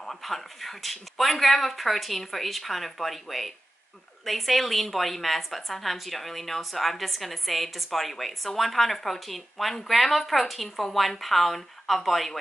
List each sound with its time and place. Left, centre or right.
0.0 s a woman's voice: centre